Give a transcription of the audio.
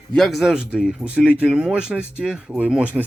Як завжди, усилитель мощності, ой, мощності.